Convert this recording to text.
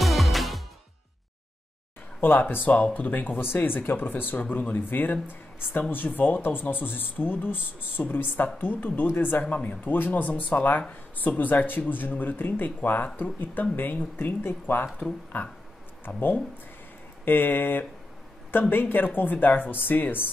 Olá pessoal, tudo bem com vocês? Aqui é o professor Bruno Oliveira. Estamos de volta aos nossos estudos sobre o Estatuto do Desarmamento. Hoje nós vamos falar sobre os artigos de número 34 e também o 34A, tá bom? Também quero convidar vocês